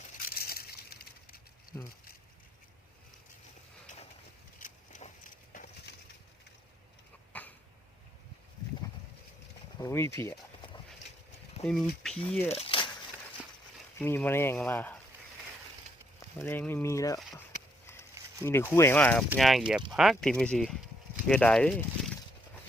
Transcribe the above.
โอ้มีเพีย ไม่มีเพีย มีแมลงมา แมลงไม่มีแล้ว มีแต่คุ้ยมาครับยางเหยียบฮักติดไม่ซื้อเสียดายเลย